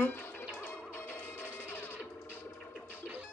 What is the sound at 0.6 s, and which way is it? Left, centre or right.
Music, left.